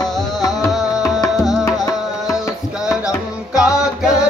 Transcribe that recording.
उस करम का।